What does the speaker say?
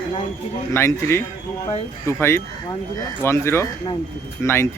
93 93 25 25 10 10 93। 9।